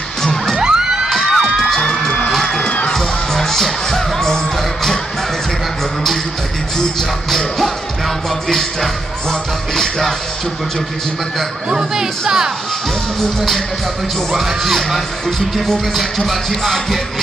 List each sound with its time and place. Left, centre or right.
0.6 s music: centre
1.2 s cheering: centre
1.7 s music: centre
2.6 s music: left
2.9 s music: centre
6.8 s music: centre
11.7 s speech: centre
14.3 s speech: centre